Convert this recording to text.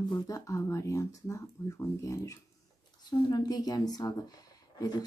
Burada A variantına uyğun gəlir. Sonra digər misalda.